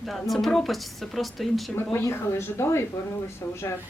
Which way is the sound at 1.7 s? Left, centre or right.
Left.